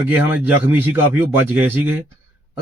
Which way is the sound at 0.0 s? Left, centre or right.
Centre.